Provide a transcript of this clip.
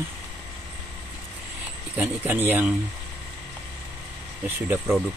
Ikan-ikan yang sudah produk.